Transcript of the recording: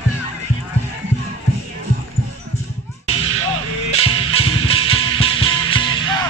(no speech)